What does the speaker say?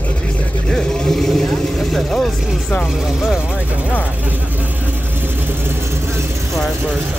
Good. That's that old school sound that I love. I ain't gonna lie. Firebird.